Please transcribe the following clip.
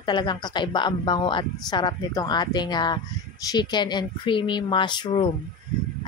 Talagang kakaiba ang bango at sarap nitong ating chicken and creamy mushroom.